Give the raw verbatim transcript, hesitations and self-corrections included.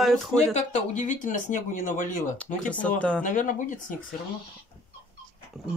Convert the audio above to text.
Ну, снег как-то удивительно снегу не навалило. Но Красота. Тепло. Наверное, будет снег все равно.